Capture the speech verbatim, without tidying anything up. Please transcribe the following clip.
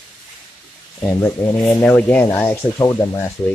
And let the N E N know again. I actually told them last week.